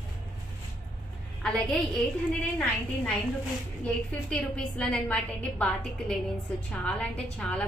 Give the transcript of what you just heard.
అలాగే 899 రూపీస్, 850 రూపీస్లోనమాట అండి batik linens. చాలా అంటే చాలా.